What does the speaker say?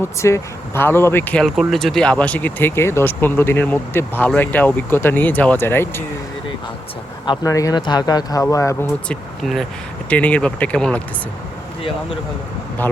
হচ্ছে ভালোভাবে খেয়াল করলে যদি আবাসিকে থেকে 10-15 দিনের মধ্যে ভালো একটা অভিজ্ঞতা নিয়ে যাওয়া যায়, রাইট? জি, জি, জি। আচ্ছা, আপনার এখানে থাকা খাওয়া এবং হচ্ছে ট্রেনিংয়ের ব্যাপারটা কেমন লাগতেছে? জি, আলহামদুলিল্লাহ ভালো। ভালো।